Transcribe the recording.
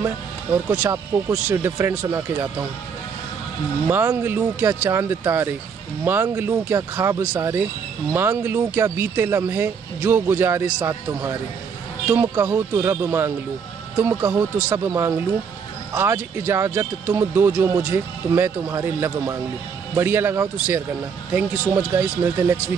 मैं और कुछ आपको कुछ डिफरेंट सुना के जाता हूँ। मांग लूँ क्या चांद तारे, मांग लूँ क्या ख्वाब सारे, मांग लूँ क्या बीते लम्हे जो गुजारे साथ तुम्हारे। तुम कहो तो रब मांग लूँ, तुम कहो तो सब मांग लूँ, आज इजाज़त तुम दो जो मुझे तो मैं तुम्हारे लब मांग लूँ। बढ़िया लगा हो तो शेयर करना। Thank you so much guys, मिलते हैं नेक्स्ट वीडियो।